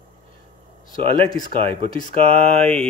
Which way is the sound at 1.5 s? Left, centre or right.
Right.